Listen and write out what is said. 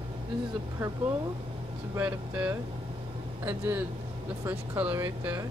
This is a purple. It's right up there. I did the first color right there.